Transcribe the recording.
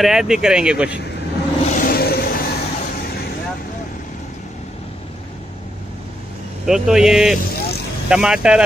रियायत भी करेंगे कुछ। दोस्तों ये टमाटर,